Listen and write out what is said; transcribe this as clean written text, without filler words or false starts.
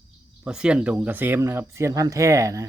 พ่อเซียนดงเกษมนะครับเซียนพันธุ์แท้นะ